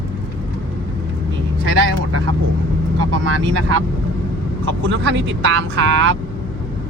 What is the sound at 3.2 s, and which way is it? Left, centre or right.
Speech, right.